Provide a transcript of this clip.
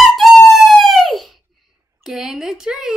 Get in the tree.